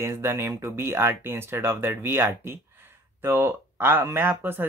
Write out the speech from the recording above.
Change the name to BRT instead of that VRT। तो मैं आपको।